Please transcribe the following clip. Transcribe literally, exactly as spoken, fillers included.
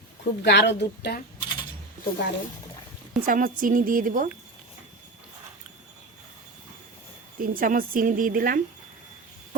খুব গাঢ় দুধটা, তো গাঢ়। তিন চামচ চিনি দিয়ে দিব। তিন চামচ চিনি দিয়ে দিলাম।